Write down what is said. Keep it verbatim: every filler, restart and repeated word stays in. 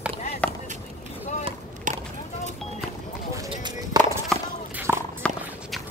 Yes, this week is good. Who knows when they're. I don't know.